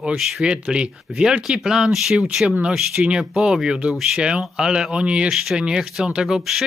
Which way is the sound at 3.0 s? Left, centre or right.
Right.